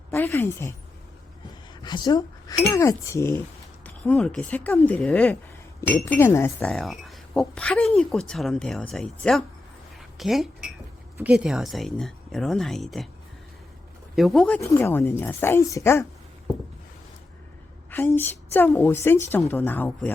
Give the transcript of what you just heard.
빨간색 아주 하나같이 너무 이렇게 색감들을 예쁘게 놨어요. 꼭 파랭이 꽃처럼 되어져 있죠. 이렇게 예쁘게 되어져 있는 이런 아이들. 요거 같은 경우는요, 사이즈가 한 10.5cm 정도 나오고요.